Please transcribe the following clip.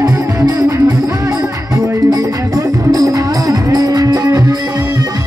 कोई भी ऐसो सूना है।